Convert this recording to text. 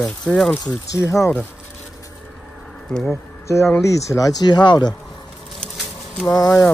这样子记号的，你看这样立起来记号的，妈呀！